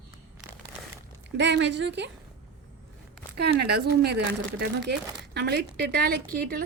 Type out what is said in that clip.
Damage നോക്കിയേ, കാണണ്ട, zoom ചെയ്ത് കാണിച്ചു കൊടുക്കട്ടെ. നോക്കിയേ, നമ്മൾ ഇട്ടിട്ട് അലക്കിയിട്ടുള്ള.